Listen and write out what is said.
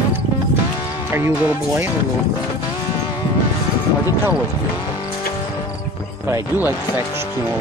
Are you a little boy or a little girl? Hard to tell with you. But I do like the fact she came over.